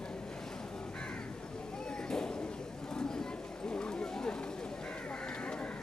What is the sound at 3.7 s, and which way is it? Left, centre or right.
Clip-clop, left.